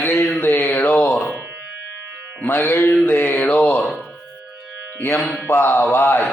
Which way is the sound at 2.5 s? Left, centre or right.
Left.